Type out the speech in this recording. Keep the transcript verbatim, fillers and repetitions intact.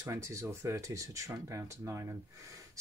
twenties or thirties had shrunk down to nine and